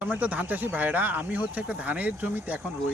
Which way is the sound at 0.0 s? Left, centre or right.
Right.